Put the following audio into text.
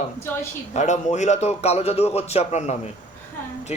জয় সিদ্ধ। একটা মহিলা তো কালো জাদুও করছে আপনার নামে। হ্যাঁ। ঠিক।